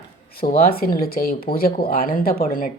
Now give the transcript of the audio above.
సువాసినులు చేయు పూజకు ఆనందపడునట్టి.